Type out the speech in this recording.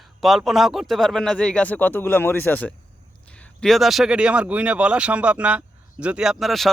কল্পনাও করতে পারবেন না যে এই গাছে কতগুলো মরিচ আছে। প্রিয় দর্শক, এটি আমার গুইনে বলা সম্ভব না। যদি আপনারা